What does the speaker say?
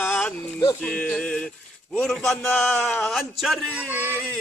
Sanki. Vur bana hançeri.